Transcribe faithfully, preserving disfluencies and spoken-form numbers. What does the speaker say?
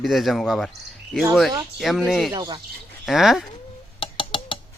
বিদেশ যাবো আবার। এগুলো এমনি। হ্যাঁ।